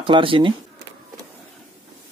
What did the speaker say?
Saklar sini.